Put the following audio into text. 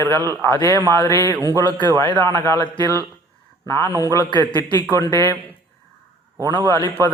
அதே மாதிரி உங்களுக்கு வயதான காலத்தில் நான் உங்களுக்கு திட்டிக்கொண்டே உணவு.